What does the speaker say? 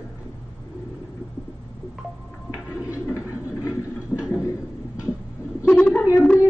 Can you come here, please?